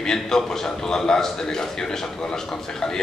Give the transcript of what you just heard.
Pues a todas las delegaciones, a todas las concejalías.